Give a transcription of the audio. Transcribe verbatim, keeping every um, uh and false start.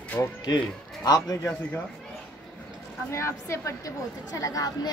Okay, आपने क्या सीखा? हमें आपसे पढ़ के बहुत अच्छा लगा। आपने।